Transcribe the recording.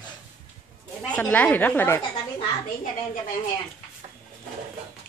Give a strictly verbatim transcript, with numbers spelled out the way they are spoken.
Xanh lá thì rất là đẹp.